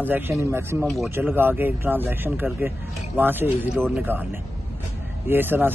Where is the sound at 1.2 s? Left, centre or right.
Right.